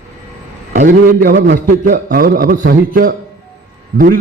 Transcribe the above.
അതിനുവേണ്ടി അവർ നഷ്ടിച്ച, അവർ സഹിച്ച ദുരിത.